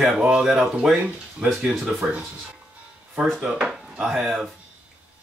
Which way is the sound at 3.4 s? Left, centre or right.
Centre.